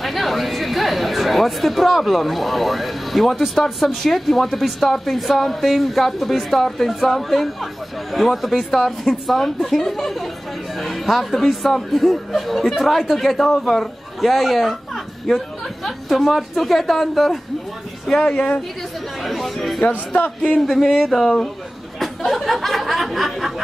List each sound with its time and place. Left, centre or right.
0.0 s a man's voice: centre
13.3 s speech: centre
18.0 s speech: centre
19.2 s speech: centre